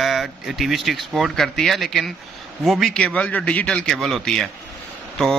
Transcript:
TV stick support करती है, लेकिन वो भी केबल जो डिजिटल केबल होती है। तो।